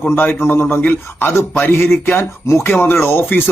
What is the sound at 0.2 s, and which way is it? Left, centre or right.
Speech, left.